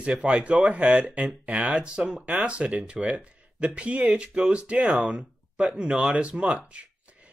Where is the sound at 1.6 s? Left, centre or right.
Centre.